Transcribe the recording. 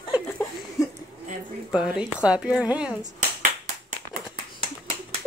Everybody clap your hands.